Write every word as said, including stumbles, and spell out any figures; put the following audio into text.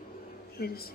फिर से।